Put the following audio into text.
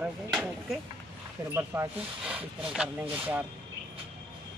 कूट के फिर बरसा के इस तरह कर लेंगे तैयार।